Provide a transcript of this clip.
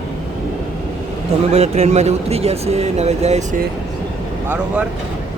તો અમે બધા ટ્રેનમાંથી ઉતરી ગયા છીએ અને હવે જાય છે બારોબાર.